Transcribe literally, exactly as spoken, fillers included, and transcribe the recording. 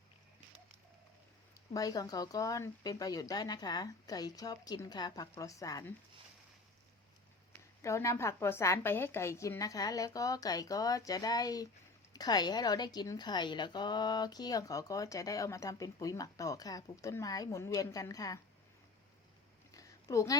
ใบของเขาก็เป็นประโยชน์ได้นะคะ ไก่ชอบกินค่ะ ผักปลอดสาร เรานำผักปลอดสารไปให้ไก่กินนะคะ แล้วก็ไก่ก็จะได้ไข่ให้เราได้กินไข่ แล้วก็ขี้ของเขาก็จะได้เอามาทำเป็นปุ๋ยหมักต่อค่ะ ปลูกต้นไม้หมุนเวียนกันค่ะ ปลูกง่าย